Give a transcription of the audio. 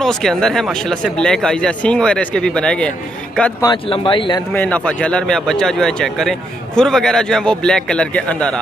उसके अंदर है माशाल्लाह से, ब्लैक आइज है, सींग वगैरह इसके भी बनाए गए हैं। कद 5, लंबाई लेंथ में, नफा झलर में। आप बच्चा जो है चेक करें, खुर वगैरह जो है वो ब्लैक कलर के अंदर।